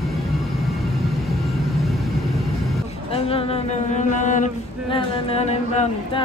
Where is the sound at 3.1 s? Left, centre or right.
Centre.